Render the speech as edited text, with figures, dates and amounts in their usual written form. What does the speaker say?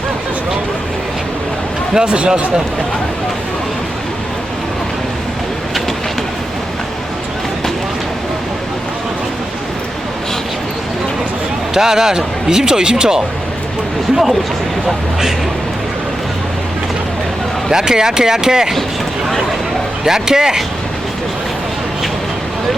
지나갔어, 지나갔어. 자, 자, 20초, 20초. 약해, 약해, 약해. 약해.